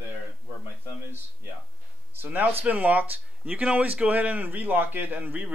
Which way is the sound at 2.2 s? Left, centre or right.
Right.